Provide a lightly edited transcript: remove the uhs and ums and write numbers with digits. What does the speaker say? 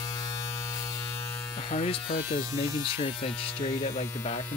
The hardest part though is making sure it's like straight at like the back and